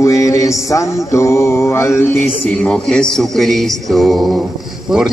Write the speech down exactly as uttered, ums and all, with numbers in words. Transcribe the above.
Eres santo, Altísimo Jesucristo. Por